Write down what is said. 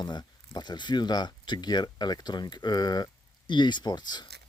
Battlefielda czy gier Electronic EA Sports.